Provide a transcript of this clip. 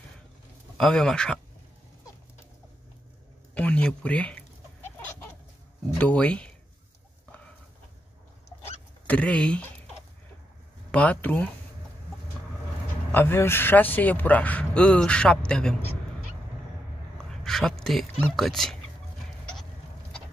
Avem așa un iepure, 2, 3, 4, avem 6 iepurași, 7 avem, 7 bucăți.